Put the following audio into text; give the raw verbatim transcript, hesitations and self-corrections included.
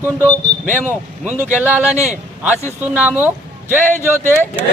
కుంటూ మేము ముందుకెళ్లాలని ఆశిస్తున్నాము. జై జ్యోతి.